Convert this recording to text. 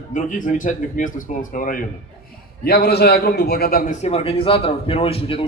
Других замечательных мест Усть-Куломского района. Я выражаю огромную благодарность всем организаторам, в первую очередь это